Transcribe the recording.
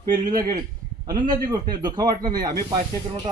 पेरणीला गेले. आनंदाची गोष्ट आहे, दुःख वाटलं नाही. आम्ही 500 किलोमीटर.